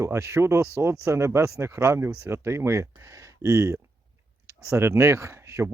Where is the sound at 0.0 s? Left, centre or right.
Right.